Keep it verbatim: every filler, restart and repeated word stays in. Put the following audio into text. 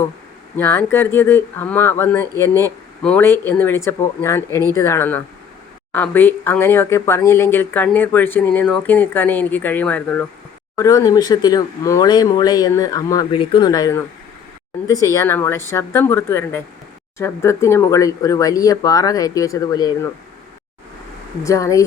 ഞാൻ കരുതിയത് അമ്മ വന്ന് എന്നെ മോളെ എന്ന് വിളിച്ചപ്പോൾ ഞാൻ എണീറ്റതാണെന്നാ. അഭി അങ്ങനെയൊക്കെ പറഞ്ഞില്ലെങ്കിൽ കണ്ണീർ പൊഴിച്ച് നിന്നെ നോക്കി നിൽക്കാനേ എനിക്ക് കഴിയുമായിരുന്നുള്ളൂ. ഓരോ നിമിഷത്തിലും മോളെ മോളെ എന്ന് അമ്മ വിളിക്കുന്നുണ്ടായിരുന്നു. എന്ത് ചെയ്യാനാ മോളെ, ശബ്ദം പുറത്തു വരണ്ടേ? ശബ്ദത്തിന് മുകളിൽ ഒരു വലിയ പാറ കയറ്റി വെച്ചതുപോലെയായിരുന്നു ജാനകി.